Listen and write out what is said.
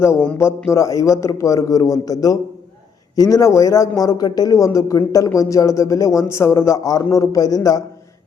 950 ರೂಪಾಯಿವರೆಗೂ ಇರುವಂಥದ್ದು. ಇಂದಿನ ವೈರಾಗ್ ಮಾರುಕಟ್ಟೆಯಲ್ಲಿ ಒಂದು ಕ್ವಿಂಟಲ್ ಗೊಂಜಾಳದ ಬೆಲೆ 1600 ರೂಪಾಯಿದಿಂದ.